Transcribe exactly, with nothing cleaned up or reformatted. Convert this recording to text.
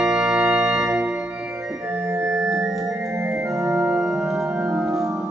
(no speech)